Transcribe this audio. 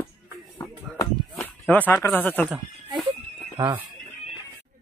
बस हार करता चलता। हाँ।